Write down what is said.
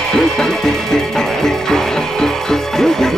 Nein, nein.